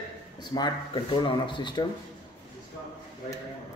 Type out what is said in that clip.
Smart control on off system.